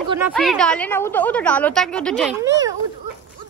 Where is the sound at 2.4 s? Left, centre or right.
Centre.